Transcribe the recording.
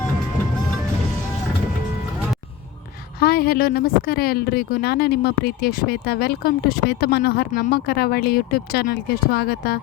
Hi, hello, ನಮಸ್ಕಾರ ಎಲ್ರಿಗೂ. ನಾನು ನಿಮ್ಮ ಪ್ರೀತಿಯ Shweta. Welcome to Shweta Manohar ನಮ್ಮ ಕರಾವಳಿ ಯೂಟ್ಯೂಬ್ ಚಾನಲ್ಗೆ ಸ್ವಾಗತ.